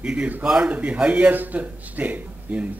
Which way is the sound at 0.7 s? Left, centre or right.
Right.